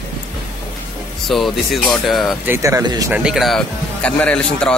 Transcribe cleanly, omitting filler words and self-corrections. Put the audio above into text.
So this is what Jagtial railway station అండి. ఇక్కడ Karimnagar railway station తర్వాత.